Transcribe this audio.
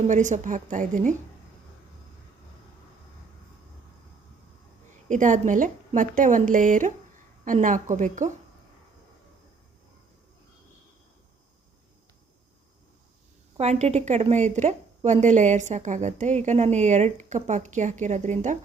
ಕೊತ್ತಂಬರಿ ಸೊಪ್ಪು ಹಾಕ್ತಾಯಿದ್ದೀನಿ. ಇದಾದಮೇಲೆ ಮತ್ತೆ ಒಂದು ಲೇಯರು ಅನ್ನ ಹಾಕ್ಕೋಬೇಕು. ಕ್ವಾಂಟಿಟಿ ಕಡಿಮೆ ಇದ್ದರೆ ಒಂದೇ ಲೇಯರ್ ಸಾಕಾಗತ್ತೆ. ಈಗ ನಾನು 2 ಕಪ್ ಅಕ್ಕಿ ಹಾಕಿರೋದ್ರಿಂದ.